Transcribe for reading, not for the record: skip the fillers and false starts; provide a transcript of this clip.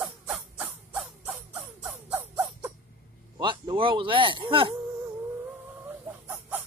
What in the world was that? Huh.